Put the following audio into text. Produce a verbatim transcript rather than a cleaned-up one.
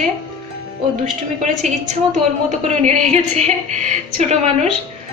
ও দুষ্টুমি করেছে, ইচ্ছা মতো ওর মতো করে নেড়ে গেছে, ছোট মানুষ।